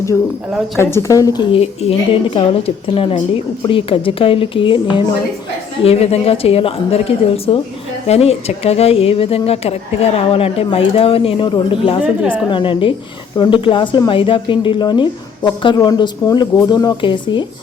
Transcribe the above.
కజ్జికాయలకి ఏంటేంటి కావాలో చెప్తున్నానండి. ఇప్పుడు ఈ కజ్జికాయలకి నేను ఏ విధంగా చేయాలో అందరికీ తెలుసు, కానీ చక్కగా ఏ విధంగా కరెక్ట్గా రావాలంటే మైదా నేను 2 గ్లాసులు తీసుకున్నానండి. 2 గ్లాసులు మైదా పిండిలోని ఒక్క 2 స్పూన్లు గోధుమ నూక వేసి.